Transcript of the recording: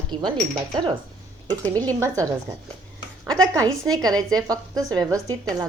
किंवा लिंबाचा रस. इथे मी लिंबाचा रस घातला. आता काहीच नाही करायचं आहे, फक्त व्यवस्थित त्याला.